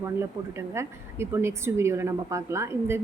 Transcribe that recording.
1ல் போட்டுட்டோங்க. இப்போ நெக்ஸ்ட் வீடியோவில் நம்ம பார்க்கலாம். இந்த.